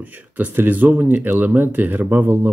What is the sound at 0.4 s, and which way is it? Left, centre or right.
Speech, right.